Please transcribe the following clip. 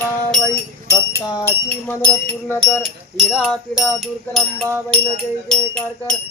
अंबाबाई, भक्ताची मनोरथ पूर्ण कर, इडा पिडा दूर कर अंबाबाई न जय जयकार कर.